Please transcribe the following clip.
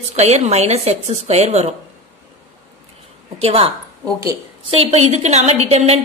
Square minus x square வரும். ஓகேவா? Okay. So இப்போ இதுக்கு நாம டிட்டர்மினன்ட்.